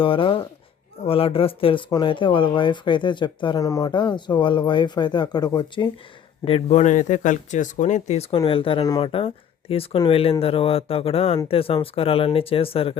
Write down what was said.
ద్వారా వాళ్ళ అడ్రస్ తెలుసుకొని అయితే వాళ్ళ వైఫ్కి అయితే చెప్తారనమాట. సో వాళ్ళ వైఫ్ అయితే అక్కడికి వచ్చి డెడ్ బాడీ అయితే కలెక్ట్ చేసుకొని తీసుకొని వెళ్తారనమాట. తీసుకొని వెళ్ళిన తర్వాత అక్కడ అంత్య సంస్కారాలన్నీ చేస్తారు.